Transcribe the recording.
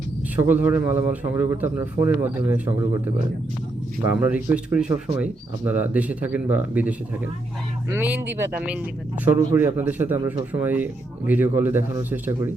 সকল ধরনের মালামাল সংগ্রহ করতে আপনারা ফোনের মাধ্যমে সংগ্রহ করতে পারেন, বা আমরা রিকোয়েস্ট করি সবসময় আপনারা দেশে থাকেন বা বিদেশে থাকেন, মেহেন্দি পাতা, মেহেন্দি পাতা। সর্বোপরি আপনাদের সাথে আমরা সবসময় ভিডিও কলে দেখানোর চেষ্টা করি।